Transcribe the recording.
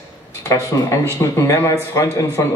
Gerade schon angeschnitten, mehrmals FreundInnen von